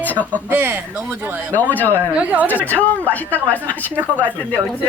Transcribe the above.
네, 너무 좋아요. 너무 좋아요. 여기 어디 처음 맛있다고 말씀하시는 것 같은데 어째?